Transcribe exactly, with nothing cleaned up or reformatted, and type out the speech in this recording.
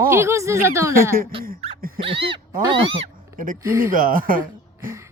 কি খুঁজতেছো তোমরা? এটা কি নিবা?